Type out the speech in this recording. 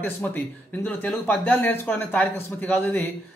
స్మృతి. ఇందులో తెలుగు పద్యాలు నేర్చుకోవడానికి తారీఖ స్మృతి కాదు ఇది.